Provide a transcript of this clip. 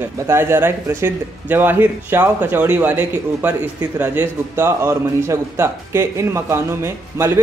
बताया जा रहा है कि प्रसिद्ध जवाहिर शाह कचौड़ी वाले के ऊपर स्थित राजेश गुप्ता और मनीषा गुप्ता के इन मकानों में मलबे।